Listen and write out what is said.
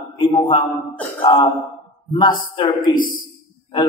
imuhang masterpiece.